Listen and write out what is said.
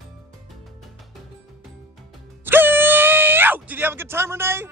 Did you have a good time, Renee?